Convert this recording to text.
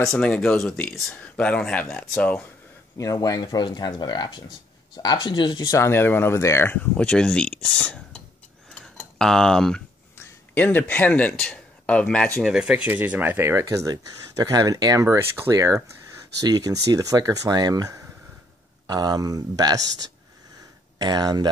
Something that goes with these, but I don't have that. So, you know, weighing the pros and cons of other options. So option two is what you saw on the other one over there, which are these. Independent of matching other fixtures, these are my favorite because they're kind of an amberish clear, so you can see the flicker flame best. And